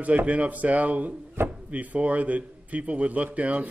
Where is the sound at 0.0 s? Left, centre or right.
Right.